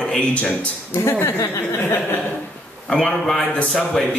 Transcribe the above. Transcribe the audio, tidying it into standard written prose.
Agent. I want to ride the subway.